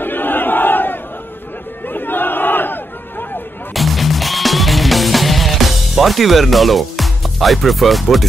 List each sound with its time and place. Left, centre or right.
0.0 s battle cry: left
1.9 s crowd: left
3.7 s music: centre